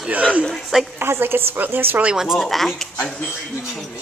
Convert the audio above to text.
Yeah. It's like has like a swirl. They have swirly ones in the back. We came.